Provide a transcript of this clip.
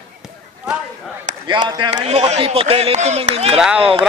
Ia, te ave mo ko tipo tele tu me. Bravo, bravo.